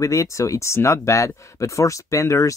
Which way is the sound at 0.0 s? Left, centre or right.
Left.